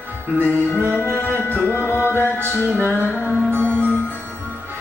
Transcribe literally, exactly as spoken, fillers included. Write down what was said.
ねえ友達ない。